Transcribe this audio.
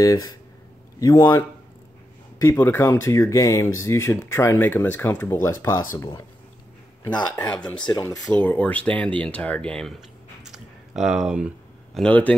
If you want people to come to your games, you should try and make them as comfortable as possible, not have them sit on the floor or stand the entire game. Another thing